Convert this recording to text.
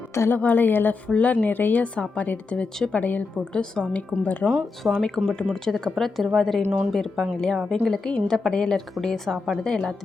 தலவாழை இலை ஃபுல்லாக நிறைய சாப்பாடு எடுத்து வச்சு படையல் போட்டு சுவாமி கும்பிட்றோம். சுவாமி கும்பிட்டு முடிச்சதுக்கப்புறம் திருவாதிரை நோன்பு இருப்பாங்க இல்லையா, அவங்களுக்கு இந்த படையலில் இருக்கக்கூடிய சாப்பாடு தான் எல்லாத்துக்குமே.